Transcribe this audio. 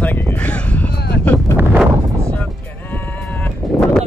なきゃいけない。しよっかな。